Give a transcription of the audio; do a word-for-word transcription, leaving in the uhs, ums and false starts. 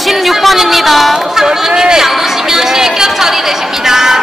십육 번입니다. 삼 분 이내 안 오시면 실격 처리되십니다.